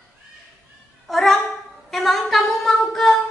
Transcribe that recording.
Orang, emang kamu mau ke